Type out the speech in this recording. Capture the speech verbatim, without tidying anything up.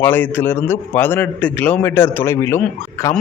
பாளையத்திலிருந்து பதினெட்டு கிலோமீட்டர் தொலைவிலும். கம்.